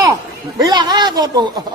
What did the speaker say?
Bilang aku tuh.